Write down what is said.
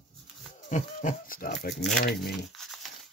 Stop ignoring me.